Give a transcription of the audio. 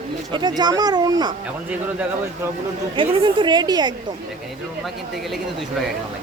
এটা জামার ওড়না। এখন যেগুলো দেখাবো সবগুলো টু পিস। এগুলো কিন্তু রেডি একদম। দেখেন, এটার ওড়না কিনতে গেলে কিন্তু 200 টাকা কেনা লাগে।